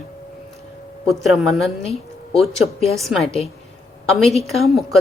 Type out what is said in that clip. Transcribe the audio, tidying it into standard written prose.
પુત્ર મનનને ઉચ્ચ અભ્યાસ માટે અમેરિકા મોકલ.